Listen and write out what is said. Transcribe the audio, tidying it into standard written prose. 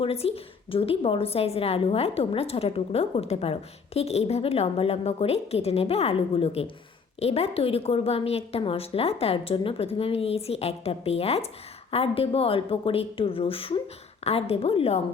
করেছি। যদি বড় সাইজের আলু হয় তোমরা 6টা টুকরোও করতে পারো। ঠিক এইভাবে লম্বা লম্বা করে কেটে নেবে আলুগুলোকে। এবার তৈরি করব আমি একটা মশলা। তার জন্য প্রথমে আমি নিয়েছি একটা পেঁয়াজ, আর দেবো অল্প করে একটু রসুন, আর দেবো লঙ্কা।